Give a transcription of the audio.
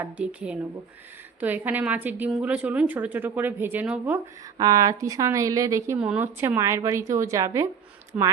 দিয়ে খেয়ে নেবো। তো এখানে মাছের ডিমগুলো চলুন ছোটো ছোটো করে ভেজে নেবো। আর তিশান এলে দেখি মনে হচ্ছে মায়ের বাড়িতেও যাবে।